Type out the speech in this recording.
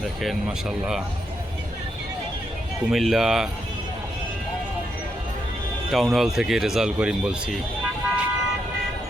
দেখেন মাশাল্লাহ, Comilla town hall থেকে রেজাউল করিম বলছি।